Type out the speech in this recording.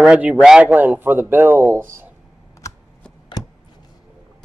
Reggie Ragland for the Bills.